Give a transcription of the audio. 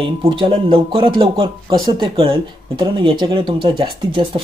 पुढच्याला लवकरात लवकर कसं ते कळेल. मित्रांनो, याच्याकडे तुमचा जास्तीत जास्त.